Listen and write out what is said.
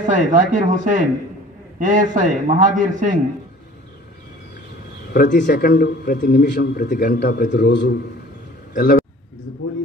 Zakir Hussain, ASI Mahabir Singh. ప్రతి second, ప్రతి నిమిషం, ప్రతి గంట, ప్రతిరోజు ఎల్ల.